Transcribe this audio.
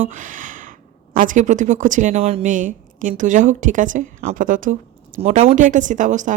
আজকে প্রতিপক্ষ ছিলেন আমার মেয়ে, কিন্তু যা হোক ঠিক আছে, আপাতত মোটামুটি একটা স্থিতাবস্থা।